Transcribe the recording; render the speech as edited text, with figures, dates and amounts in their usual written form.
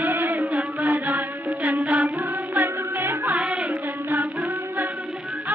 चपराए, चंदा घूंघट में हाय, चंदा घूंघट में।